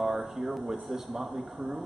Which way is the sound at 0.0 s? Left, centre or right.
Centre.